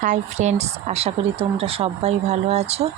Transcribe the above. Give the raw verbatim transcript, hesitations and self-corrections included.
Hi friends, আশা করি তোমরা সবাই ভালো আছো।